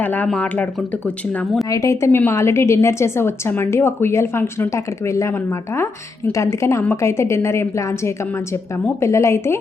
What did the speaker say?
అలా మాట్లాడుకుంటూ కూర్చున్నాము. నైట్ అయితే మేము ఆల్రెడీ డిన్నర్ చేసే వచ్చామండి. ఒక ఉయ్యాల ఫంక్షన్ ఉంటే అక్కడికి వెళ్ళామన్నమాట. ఇంకా అందుకని అమ్మకైతే డిన్నర్ ఏం ప్లాన్ చేయకమ్మని చెప్పాము. పిల్లలైతే